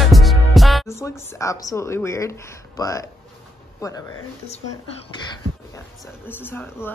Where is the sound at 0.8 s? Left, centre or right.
Centre.